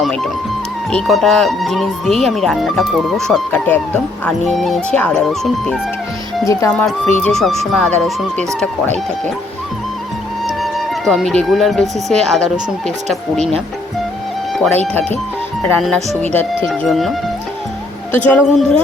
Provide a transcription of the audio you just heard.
Tomato. এই কটা জিনিস দিয়েই আমি রান্নাটা করব শর্টকাটে একদম। আর নিয়ে নিয়েছি আদা রসুন পেস্ট, যেটা আমার ফ্রিজে সবসময় আদা রসুন পেস্টটা করাই থাকে। তো আমি রেগুলার বেসিসে আদা রসুন পেস্টটা করি না, করাই থাকে রান্নার সুবিধার্থের জন্য। তো চলো বন্ধুরা।